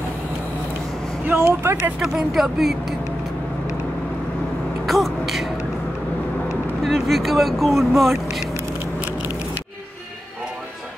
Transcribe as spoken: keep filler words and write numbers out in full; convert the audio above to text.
Jag hoppas att de inte har bytt kock. För det brukar vara god mat.